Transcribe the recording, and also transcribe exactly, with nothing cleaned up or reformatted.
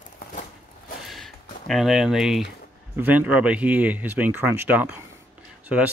And then the vent rubber here has been crunched up. So that's